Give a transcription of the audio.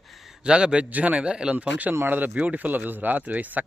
ಜಾಗ ಬೆಜ್ಜಾನಿದೆ. ಇಲ್ಲೊಂದು ಫಂಕ್ಷನ್ ಮಾಡಿದ್ರೆ ಬ್ಯೂಟಿಫುಲ್ ರಾತ್ರಿ.